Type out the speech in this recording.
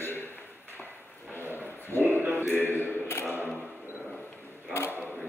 Пунктом, горожанам транспортной.